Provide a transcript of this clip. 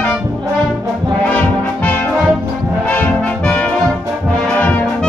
(no speech)